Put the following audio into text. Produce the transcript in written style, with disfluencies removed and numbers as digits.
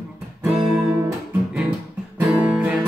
Ooh, yeah.